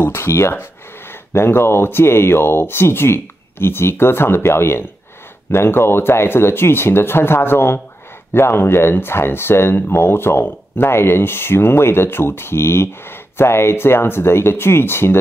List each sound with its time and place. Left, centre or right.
0.0 s speech: left